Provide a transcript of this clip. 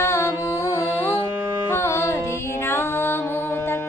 Ram Hare Ram.